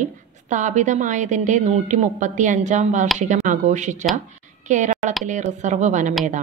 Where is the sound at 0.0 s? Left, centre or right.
Right.